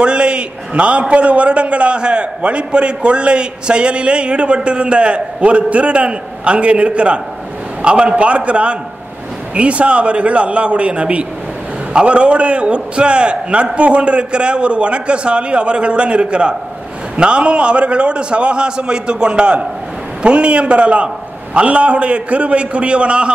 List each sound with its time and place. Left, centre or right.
0.0 s a man's voice: right